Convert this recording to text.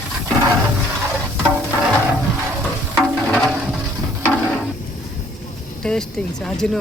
Tastings.